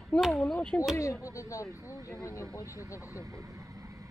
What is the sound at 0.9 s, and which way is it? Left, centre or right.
Speech, left.